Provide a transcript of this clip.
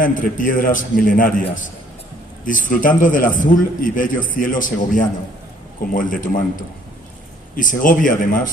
Entre piedras milenarias, disfrutando del azul y bello cielo segoviano, como el de tu manto. Y Segovia, además,